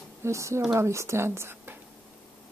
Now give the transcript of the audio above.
Let's see how well he stands up.